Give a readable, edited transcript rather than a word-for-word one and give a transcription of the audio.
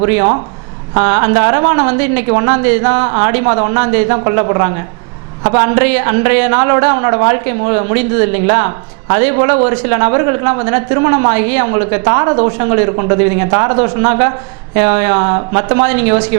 புரியும். அந்த அரவானை வந்து இன்றைக்கி 1ஆம் தேதி தான், ஆடி மாதம் 1ஆம் தேதி தான் கொல்லப்படுறாங்க. அப்போ அன்றைய நாளோட அவனோட வாழ்க்கை முடிந்தது இல்லைங்களா? அதே போல் ஒரு சில நபர்களுக்கெல்லாம் பார்த்தீங்கன்னா திருமணமாகி அவங்களுக்கு தார தோஷங்கள் இருக்குன்றது விதிங்க. தார தோஷம்னாக்கா மற்ற மாதிரி நீங்கள் யோசிக்க.